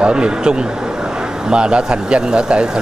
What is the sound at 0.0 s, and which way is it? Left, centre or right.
Speech, right.